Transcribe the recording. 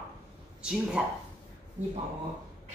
金块。你帮我。